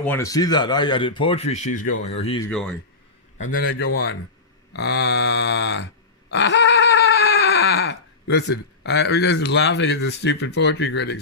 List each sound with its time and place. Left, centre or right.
0.0 s speech: centre
2.4 s speech: centre
3.3 s a sound: left
6.3 s screaming: left